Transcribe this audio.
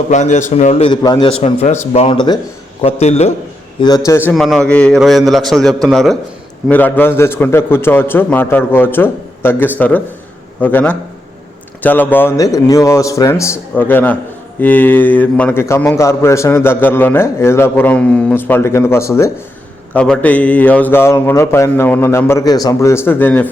Plan చేసుకునే వాళ్ళు ఇది ప్లాన్ చేసుకోండి ఫ్రెండ్స్, బాగుంటుంది. కొత్త ఇల్లు ఇది వచ్చేసి మనకి 28 లక్షలు చెప్తున్నారు. మీరు అడ్వాన్స్ తెచ్చుకుంటే కూర్చోవచ్చు, మాట్లాడుకోవచ్చు, తగ్గిస్తారు. ఓకేనా? చాలా బాగుంది new house friends. ఓకేనా? ఈ మనకి ఖమ్మం కార్పొరేషన్ దగ్గరలోనే ఏదులాపురం మున్సిపాలిటీ కిందకు వస్తుంది. కాబట్టి ఈ హౌస్ కావాలనుకున్న పైన ఉన్న నెంబర్కి సంప్రదిస్తే దీన్ని.